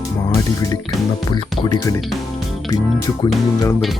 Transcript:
മാടി വിളിക്കുന്ന പുൽക്കൊടികളിൽ പിഞ്ചു കുഞ്ഞുങ്ങൾ.